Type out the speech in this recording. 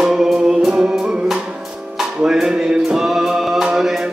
O Lord, when in mud and